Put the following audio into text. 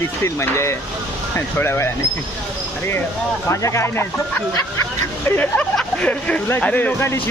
दिसतील म्हणजे थोड्या वेळाने. अरे, माझ्या काय नाही, तुला किती लोकांनी.